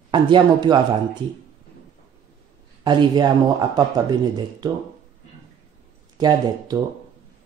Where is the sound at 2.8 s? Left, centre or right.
Centre.